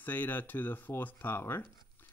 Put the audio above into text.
theta to the fourth power.